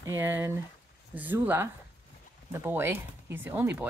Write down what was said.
And Zula, the boy, he's the only boy.